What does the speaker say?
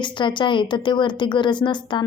एक्स्ट्राचे आहे तर ते वरती गरज नसताना.